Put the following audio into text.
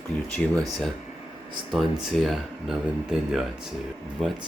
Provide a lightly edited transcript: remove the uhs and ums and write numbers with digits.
Включилася станція на вентиляцію.